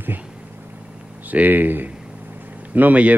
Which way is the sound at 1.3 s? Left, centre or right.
Right.